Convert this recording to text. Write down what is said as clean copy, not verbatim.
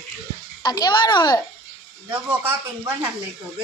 આ કેવાનો હે? ડબ્બો કાપીને બનાવી નાખ્યો.